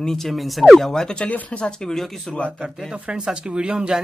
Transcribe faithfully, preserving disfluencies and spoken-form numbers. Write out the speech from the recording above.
नीचे मेंशन किया हुआ है। तो चलिए फ्रेंड्स आज की वीडियो की शुरुआत करते हैं। तो फ्रेंड्स आज की वीडियो हम जाने।